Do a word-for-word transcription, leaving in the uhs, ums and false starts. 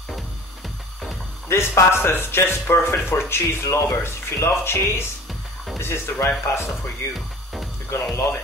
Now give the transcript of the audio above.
This pasta is just perfect for cheese lovers. If you love cheese, this is the right pasta for you. You're gonna love it.